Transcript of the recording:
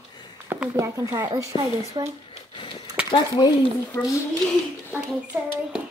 Maybe I can try it. Let's try this one. That's way easy for me. Okay, so like.